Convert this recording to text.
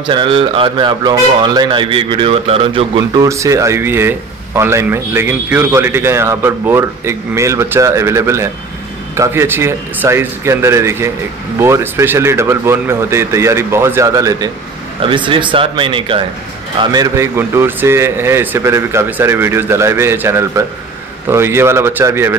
Channel आज मैं आप लोगों को ऑनलाइन आई हुई एक वीडियो बतला रहा हूँ जो गुंटूर से आई हुई है ऑनलाइन में, लेकिन प्योर क्वालिटी का यहाँ पर बोर एक मेल बच्चा अवेलेबल है। काफ़ी अच्छी साइज़ के अंदर है। देखिए, एक bore specially double bone में होते हैं, तैयारी बहुत ज़्यादा लेते हैं। अभी सिर्फ 7 महीने का है। आमिर भाई गुंटूर से है, इससे पहले भी काफ़ी सारे वीडियोस डलाए हुए हैं चैनल पर। तो ये वाला बच्चा अभी अवेलेबल।